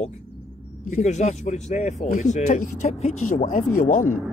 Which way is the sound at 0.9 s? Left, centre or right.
Left.